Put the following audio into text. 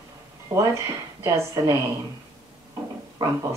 What does the name Rumpel?